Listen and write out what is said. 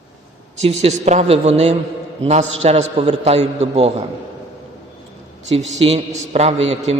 Ці всі справи, вони нас ще раз повертають до Бога. Ці всі справи, які